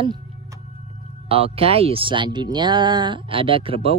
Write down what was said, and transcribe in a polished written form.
Oke, selanjutnya ada kerbau.